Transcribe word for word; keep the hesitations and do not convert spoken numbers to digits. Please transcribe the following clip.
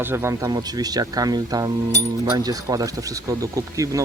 Wam tam oczywiście, jak Kamil tam będzie składać to wszystko do kupki. No.